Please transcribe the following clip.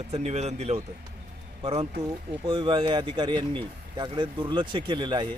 निवेदन दिलं होतं, परंतु उपविभागीय अधिकारी यांनी त्याकडे दुर्लक्ष केलेलं आहे.